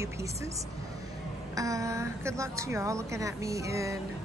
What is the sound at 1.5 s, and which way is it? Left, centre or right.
A woman's voice, centre.